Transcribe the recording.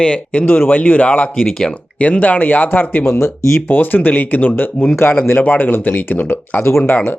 എന്തോ ഒരു വലിയൊരാളാക്കിയിരിക്കുകയാണ്. എന്താണ് യാഥാർത്ഥ്യമെന്ന് ഈ പോസ്റ്റും തെളിയിക്കുന്നുണ്ട്, മുൻകാല നിലപാടുകളും തെളിയിക്കുന്നുണ്ട്. അതുകൊണ്ടാണ്.